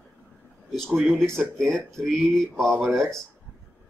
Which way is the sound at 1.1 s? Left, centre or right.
Centre.